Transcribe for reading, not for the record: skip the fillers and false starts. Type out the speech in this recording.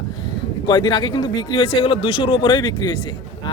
কয়দিন আগে কিন্তু বিক্রি হয়েছে, এগুলো 200-র উপরেই বিক্রি হয়েছে।